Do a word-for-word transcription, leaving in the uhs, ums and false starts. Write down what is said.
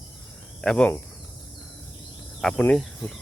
এবং আপুনি।